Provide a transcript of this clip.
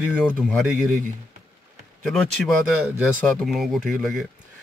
हुई और तुम्हारी गिरेगी। चलो अच्छी बात है, जैसा तुम लोगों को ठीक लगे।